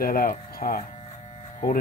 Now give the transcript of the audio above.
That out. Ha. Hold.